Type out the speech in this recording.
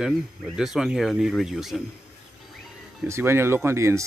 But this one here need reducing. You see, when you look on the inside,